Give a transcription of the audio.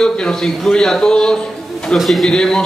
Que nos incluye a todos los que queremos.